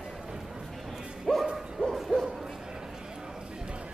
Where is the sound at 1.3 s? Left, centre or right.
Centre.